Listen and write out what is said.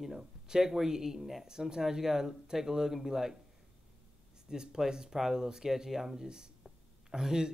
Check where you're eating at. Sometimes you got to take a look and be like, this place is probably a little sketchy. I'm just